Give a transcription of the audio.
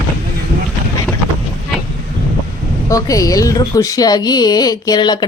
Okay, ಎಲ್ಲರೂ ಖುಷಿಯಾಗಿ ಕೇರಳ ಕಡೆ.